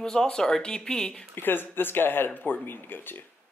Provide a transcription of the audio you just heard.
He was also our DP because this guy had an important meeting to go to.